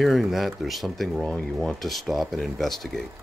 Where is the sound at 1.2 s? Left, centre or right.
Centre.